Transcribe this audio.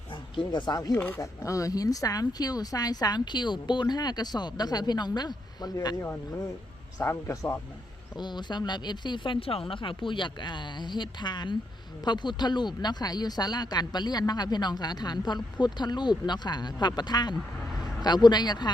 กินกับ 3 คิวเหมือนกัน เออ หิน 3 คิว ทราย 3 คิว ปูน 5 กระสอบนะคะพี่น้องเด้อ มันเยอะอยู่หั่น มันสามกระสอบนะ โอ้ สำหรับเอฟซีแฟนช่องเนาะค่ะ ผู้อยากเฮ็ดฐานพระพุทธรูปเนาะค่ะ อยู่ศาลาการเปรียญเนาะค่ะพี่น้องค่ะ ฐานพระพุทธรูปเนาะค่ะ พระประธานค่ะ ผู้ใดอยาก